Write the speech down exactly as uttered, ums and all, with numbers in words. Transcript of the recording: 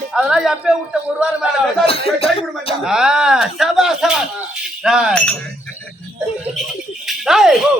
அதெல்லாம் எப்பயே விட்ட ஒரு வாரம் மேல ஆகுது. கை விட மாட்டாங்க. ஆ, சபா சபா. டேய். டேய்.